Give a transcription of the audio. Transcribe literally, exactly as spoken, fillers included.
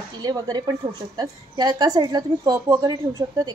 पातेले वगैरे पण ठेवू शकतात. या एका साईडला तुम्ही कप वगैरे ठेवू शकतात.